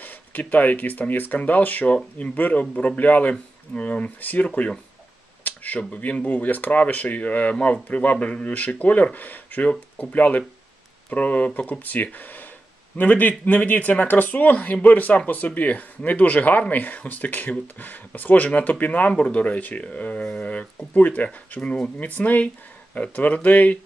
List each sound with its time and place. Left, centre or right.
0.0 s speech: left
4.5 s speech: centre